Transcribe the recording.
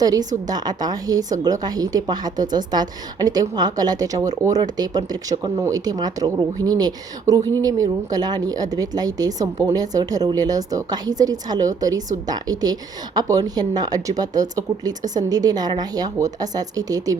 तरीसुद्धा आता हे सगळं काही ते पाहतच असतात आणि तेव्हा कला त्याच्यावर ओरडते. पण प्रेक्षकांनो, इथे मात्र रोहिणीने मिळून कला आणि अद्वैतला इथे संपवण्याचं ठरवलेलं असतं. काही जरी झालं तरीसुद्धा इथे आपण ह्यांना अजिबातच कुठलीच संधी देणार नाही आहोत, असाच इथे ते.